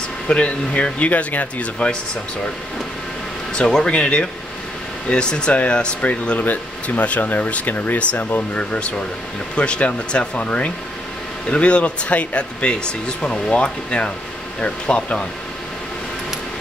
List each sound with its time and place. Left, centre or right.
0.3 s speech: left
3.5 s speech: centre
6.4 s speech: left
8.5 s speech: centre